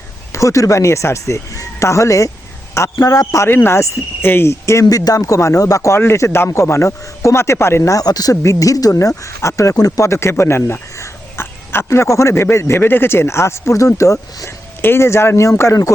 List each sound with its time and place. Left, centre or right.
0.3 s speech: left
3.4 s a man's voice: left
7.9 s speech: left
8.4 s speech: left
14.8 s a man's voice: left